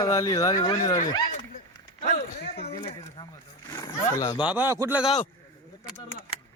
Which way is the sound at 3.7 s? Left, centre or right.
Centre.